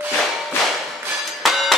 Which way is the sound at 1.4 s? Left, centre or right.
Centre.